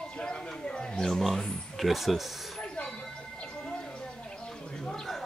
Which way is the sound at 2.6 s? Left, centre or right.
Centre.